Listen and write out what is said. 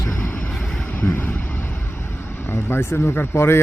আর বাইসের নৌকার পরেই।